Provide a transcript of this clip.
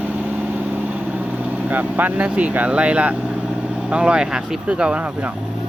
กับปั้นจังซี่กับไร่ละ250คือเก่านะครับพี่น้อง